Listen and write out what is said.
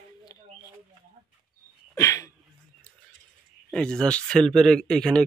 এই যে জাস্ট সেলফের এইখানে।